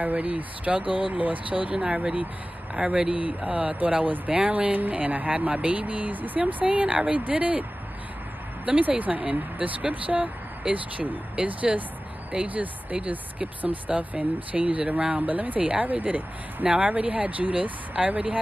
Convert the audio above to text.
Already struggled, lost children. I already thought I was barren, and I had my babies. You see what I'm saying? I already did it. Let me tell you something. The scripture is true. It's just they just skipped some stuff and changed it around. But let me tell you, I already did it. Now, I already had Judas.